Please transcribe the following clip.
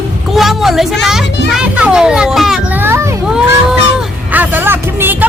กลัวหมดเลยใช่ไหม ใช่ค่ะจะเหงื่อแตกเลย โอ้ อ่ะสำหรับคลิปนี้ก็